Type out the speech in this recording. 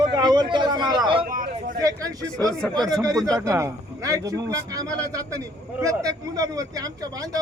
गावल त्याला मारा. सेकंड शिफ्ट सकट संपून टाका. नाईट शिफ्टला कामाला जाताना प्रत्येक मुलांवरती आमच्या बांधावर.